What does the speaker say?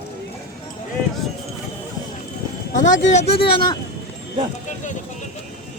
అన్నా, ఎద్దు అన్నా.